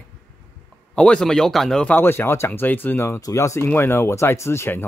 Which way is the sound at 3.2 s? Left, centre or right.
Left.